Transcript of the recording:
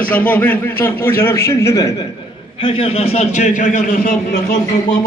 Zaman bir o cevap şimdi be. Herkes rasa çek, herkes rasa makam, ma.